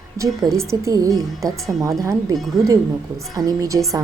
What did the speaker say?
जी परिस्थिती येईल त्यात समाधान बिघडू देऊ नकोस आणि मी जे.